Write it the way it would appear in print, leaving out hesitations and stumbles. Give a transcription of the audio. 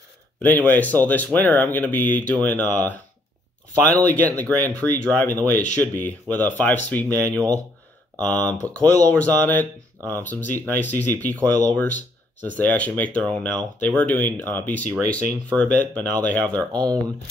But anyway, so this winter I'm going to be doing, finally getting the Grand Prix driving the way it should be with a 5-speed manual. Put coilovers on it, some nice ZZP coilovers, since they actually make their own now. They were doing BC Racing for a bit, but now they have their own.